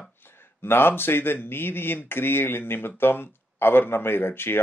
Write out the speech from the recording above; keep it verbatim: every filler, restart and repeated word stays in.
நாம் செய்த நீதியின் கிரியைகளின் நிமித்தம் அவர் நம்மை ரட்சியார்.